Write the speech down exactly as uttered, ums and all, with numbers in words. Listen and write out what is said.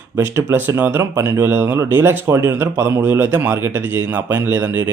Best plus ఉన్న మాత్రం పన్నెండు వేల ఐదు వందలు. డీలక్స్ క్వాలిటీ మాత్రం పదమూడు వేలు అయితే మార్కెట్ అయితే జరిగింది. ఆ పైన లేదండి.